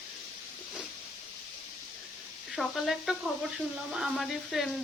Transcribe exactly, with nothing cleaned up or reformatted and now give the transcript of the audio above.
সকালে একটা খবর শুনলাম, আমারই ফ্রেন্ড।